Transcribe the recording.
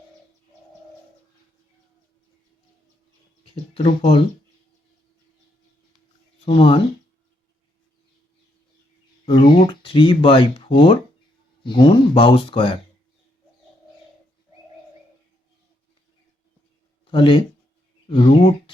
ক্ষেত্রফল সমান √3/4 গুণ বাহু স্কোয়ার। তাহলে রুট